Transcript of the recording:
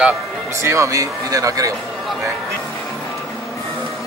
Ja uzimam i ide na grill. Ne?